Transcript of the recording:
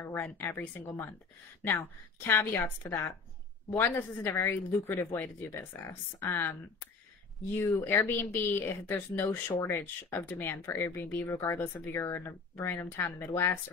Rent every single month. Now, caveats to that. One, this isn't a very lucrative way to do business. Airbnb, there's no shortage of demand for Airbnb, regardless of you're in a random town in the Midwest.